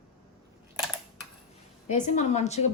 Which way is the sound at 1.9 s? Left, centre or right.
Centre.